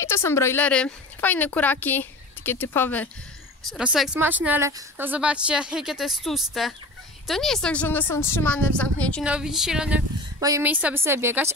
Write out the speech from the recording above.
I to są brojlery, fajne kuraki, takie typowe, rosołek smaczny, ale no zobaczcie, jakie to jest tłuste. To nie jest tak, że one są trzymane w zamknięciu, no widzicie, ile one mają miejsca, by sobie biegać.